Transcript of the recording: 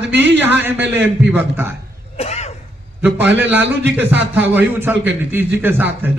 आदमी यहाँ MLA MP बनता है। जो पहले लालू जी के साथ था वही उछल के नीतीश जी के साथ है।